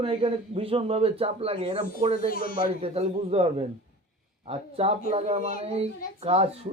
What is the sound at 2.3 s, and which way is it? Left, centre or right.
Speech, left.